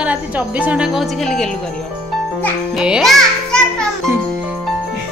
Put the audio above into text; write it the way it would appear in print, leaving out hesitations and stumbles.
ରାତି 24 ଘଣ୍ଟା କହୁଛି ଖାଲି ଗେଲୁ କରିବ। ଏ।